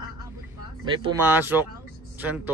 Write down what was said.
May pumasok. Saan to?